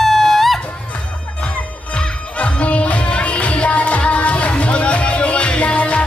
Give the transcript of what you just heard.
જોરદાર તાળીઓ ભાઈ.